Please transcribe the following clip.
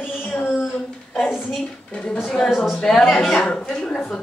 Riu. Així. Que té així els peus. Mira, mira, fes-li una foto.